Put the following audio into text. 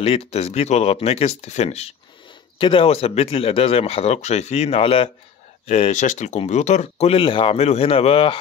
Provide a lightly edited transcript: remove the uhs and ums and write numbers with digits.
التثبيت واضغط next finish. كده هو ثبت لي الأداة زي ما حضراتكم شايفين على شاشة الكمبيوتر. كل اللي هعمله هنا بقى.